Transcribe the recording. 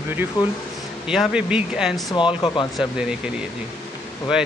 Beautiful. यहाँ पे big and small का कॉन्सेप्ट देने के लिए जी। वेरी।